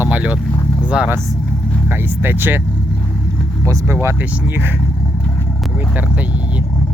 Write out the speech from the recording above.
Самолёт. Зараз хай стече, позбивати сніг, витерти її.